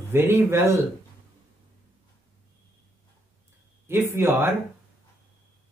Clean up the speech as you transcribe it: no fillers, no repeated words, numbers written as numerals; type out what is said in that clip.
Very well. If you are